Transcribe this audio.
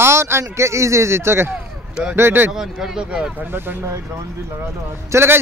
And easy easy, it's okay. Do it, do it. कर दो, ठंडा ठंडा है, ग्राउंड भी लगा दो। चलो गाइस।